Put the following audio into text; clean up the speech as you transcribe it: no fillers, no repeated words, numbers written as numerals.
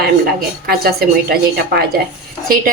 Time লাগে। কাঁচা সেমইটা যেটা পাওয়া যায় সেইটা।